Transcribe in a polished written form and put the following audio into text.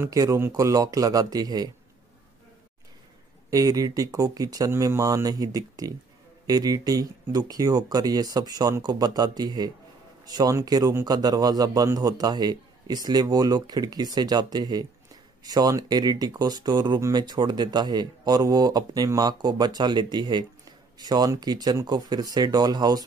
के रूम को लॉक लगाती है। एरिटी को किचन में माँ नहीं दिखती। एरिटी दुखी होकर ये सब शॉन को बताती है। शॉन के रूम का दरवाज़ा बंद होता है, इसलिए वो लोग खिड़की से जाते हैं। शॉन एरिटी को स्टोर रूम में छोड़ देता है और वो अपने माँ को बचा लेती है। शॉन किचन को फिर से डॉल हाउस।